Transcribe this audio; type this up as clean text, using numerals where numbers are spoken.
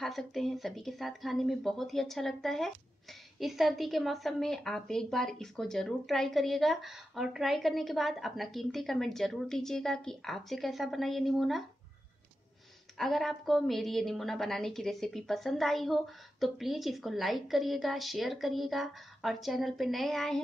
खा सकते हैं, सभी के साथ खाने में बहुत ही अच्छा लगता है। इस सर्दी के मौसम में आप एक बार इसको ज़रूर ट्राई करिएगा और ट्राई करने के बाद अपना कीमती कमेंट ज़रूर दीजिएगा कि आपसे कैसा बना ये निमोना। अगर आपको मेरी ये निमोना बनाने की रेसिपी पसंद आई हो तो प्लीज़ इसको लाइक करिएगा, शेयर करिएगा और चैनल पे नए आए हैं।